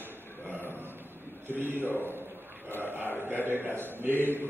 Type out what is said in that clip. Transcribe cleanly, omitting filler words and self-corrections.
Three are regarded as main.